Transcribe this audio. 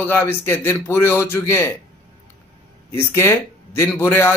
होगा। अब इसके दिन पूरे हो चुके हैं, इसके दिन बुरे आ।